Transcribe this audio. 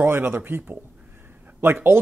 Other people. Like, all